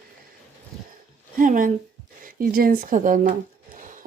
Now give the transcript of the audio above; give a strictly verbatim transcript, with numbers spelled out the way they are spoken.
Hemen yiyeceğiniz kadarına.